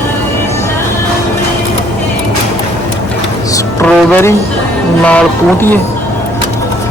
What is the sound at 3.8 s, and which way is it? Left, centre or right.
Music, centre.